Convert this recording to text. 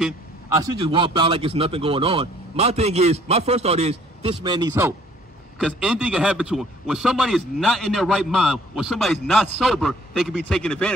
I should just walk by like it's nothing going on. My thing is, my first thought is, this man needs help. Because anything can happen to him. When somebody is not in their right mind, when somebody's not sober, they can be taken advantage.